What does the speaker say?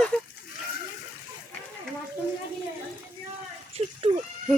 ছোট্ট।